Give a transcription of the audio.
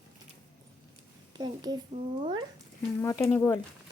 24. मोठ्याने बोल.